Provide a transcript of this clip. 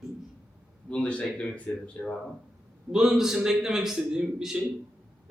Bunun dışında eklemek istediğim bir şey var mı? Bunun dışında eklemek istediğim bir şey.